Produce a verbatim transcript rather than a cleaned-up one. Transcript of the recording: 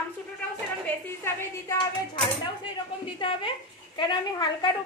আমসুটোটাও সেরকম বেশি হিসাবে দিতে হবে, ঝালটাও সেই রকম দিতে হবে, কেন আমি হালকার।